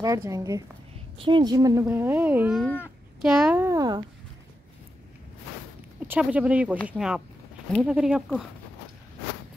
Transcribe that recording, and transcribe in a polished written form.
बैठ जाएंगे। क्यों जी मन्नू भाई, क्या अच्छा बच्चा बनने की कोशिश में आप नहीं लग रही आपको?